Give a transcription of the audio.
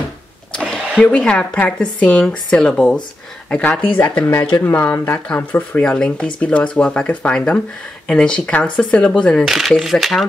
Here we have practicing syllables. I got these at themeasuredmom.com for free. I'll link these below as well if I can find them. And then she counts the syllables and then she places a